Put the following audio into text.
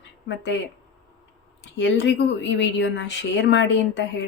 ಮತ್ತು ಎಲ್ರಿಗೂ ಈ ವಿಡಿಯೋನ ಶೇರ್ ಮಾಡಿ ಅಂತ ಹೇಳಿ.